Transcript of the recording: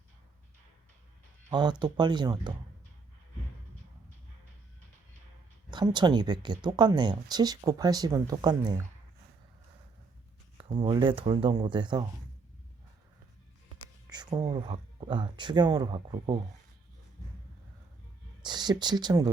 아, 또 빨리 지났다. 3200개 똑같네요. 79, 80은 똑같네요. 그럼 원래 돌던 곳에서 추경으로 바꾸고 77층.